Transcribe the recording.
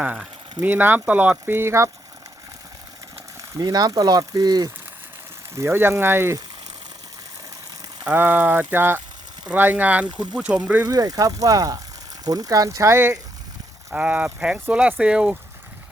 มีน้ำตลอดปีครับ มีน้ำตลอดปี เดี๋ยวยังไง จะ รายงานคุณผู้ชมเรื่อยๆครับว่าผลการใช้ แผงโซลาร์เซลล์